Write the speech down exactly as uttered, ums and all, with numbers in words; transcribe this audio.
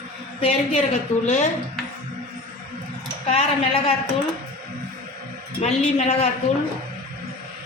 பெருஞ்சீரகத்தூள், கார மிளகாத்தூள், மல்லி மிளகாத்தூள்.